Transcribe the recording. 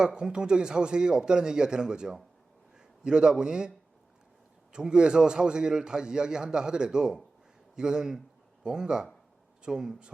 공통적인 사후세계가 없다는 얘기가 되는 거죠. 이러다 보니 종교에서 사후세계를 다 이야기한다 하더라도 이것은 뭔가 좀